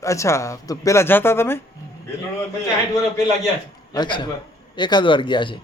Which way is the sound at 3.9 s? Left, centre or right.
Centre.